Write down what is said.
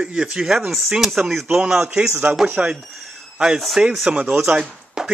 If you haven't seen some of these blown out cases, I wish I had saved some of those. I